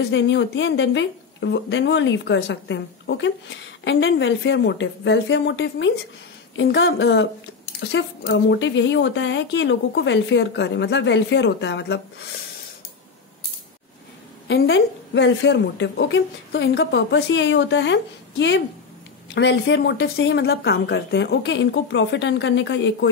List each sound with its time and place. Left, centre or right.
0.1 s a woman's voice: left
14.5 s a woman's voice: left